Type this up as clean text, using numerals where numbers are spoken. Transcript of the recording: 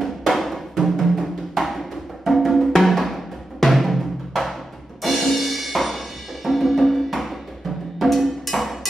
(no speech)